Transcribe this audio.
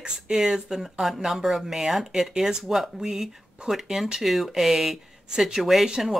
Is the number of man. It is what we put into a situation, what